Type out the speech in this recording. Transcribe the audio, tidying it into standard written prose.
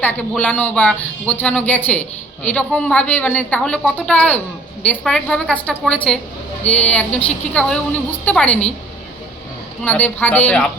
তাকে ভোলানো বা গোছানো গেছে এরকমভাবে, মানে তাহলে কতটা ডেসপারেটভাবে কাজটা করেছে যে একজন শিক্ষিকা হয়ে উনি বুঝতে পারেনি ওনাদের ফাঁদে। তাতে।